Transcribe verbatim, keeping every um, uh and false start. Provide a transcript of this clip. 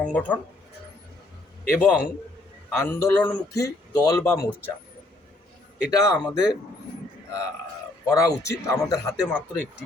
সংগঠন এবং আন্দোলনমুখী দল বা মোর্চা, এটা আমাদের করা উচিত। আমাদের হাতে মাত্র একটি।